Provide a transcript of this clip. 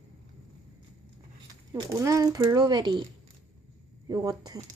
요거는 블루베리 요거트.